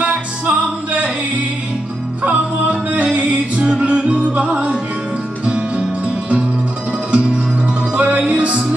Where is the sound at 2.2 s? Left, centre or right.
Right.